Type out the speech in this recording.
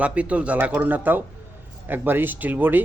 পিতল জ্বালা করুন না, তাও একবার স্টিল বডি।